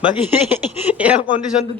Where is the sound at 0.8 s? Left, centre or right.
Centre.